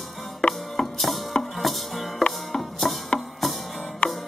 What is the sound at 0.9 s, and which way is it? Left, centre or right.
Music, centre.